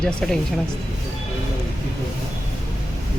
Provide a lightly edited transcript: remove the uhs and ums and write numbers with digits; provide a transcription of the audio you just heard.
जास्त टेन्शन असतं.